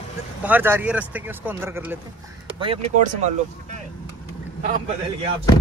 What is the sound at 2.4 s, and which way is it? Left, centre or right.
Speech, centre.